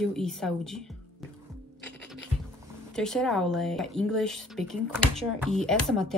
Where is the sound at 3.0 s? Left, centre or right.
Centre.